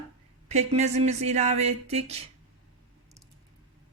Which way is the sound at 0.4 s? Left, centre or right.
Centre.